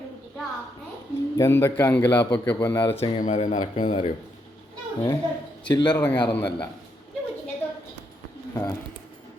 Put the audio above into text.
എന്തൊക്കെ അങ്കലാപ്പൊക്കെ പൊന്നാരച്ചങ്ങന്മാരെ നടക്കണമെന്ന് അറിയോ? ചില്ലറ ഇറങ്ങാറൊന്നല്ല. ആ.